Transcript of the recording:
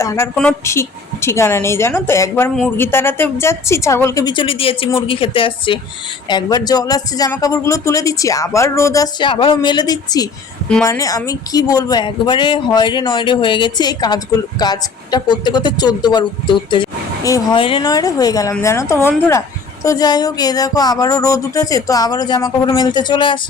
তার কোনো ঠিক ঠিকানা নেই, জানো তো। একবার মুরগি তাড়াতে যাচ্ছি, ছাগলকে বিচুলি দিয়েছি, মুরগি খেতে আসছে। একবার জল আসছে, জামা কাপড়গুলো তুলে দিচ্ছি, আবার রোদ আসছে, আবারও মেলে দিচ্ছি। মানে আমি কি বলবো, একবারে হয়রে নয়রে হয়ে গেছে এই কাজগুলো। কাজটা করতে করতে 14 বার উঠতে উঠতে এই হয়রে নয়রে হয়ে গেলাম, জানো তো বন্ধুরা। তো যাই হোক, এ দেখো আবারও রোদ উঠেছে, তো আবারও জামা কাপড় মেলতে চলে আসলাম।